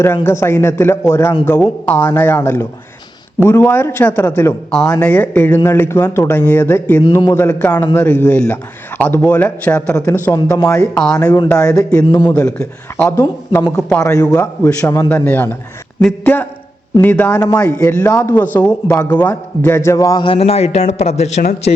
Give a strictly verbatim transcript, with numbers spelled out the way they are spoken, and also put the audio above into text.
ചതുരംഗ സൈന്യത്തിലെ ഒരംഗവും ആനയാണല്ലോ. ഗുരുവായൂർ ക്ഷേത്രത്തിലും ആനയെ എഴുന്നള്ളിക്കുവാൻ തുടങ്ങിയത് എന്നു മുതൽക്കാണെന്നറിയുകയില്ല. അതുപോലെ ക്ഷേത്രത്തിന് സ്വന്തമായി ആനയുണ്ടായത് എന്നു മുതൽക്ക്, അതും നമുക്ക് പറയുക വിഷമം തന്നെയാണ്. നിത്യ നിദാനമായി എല്ലാ ദിവസവും ഭഗവാൻ ഗജവാഹനനായിട്ടാണ് പ്രദക്ഷിണം.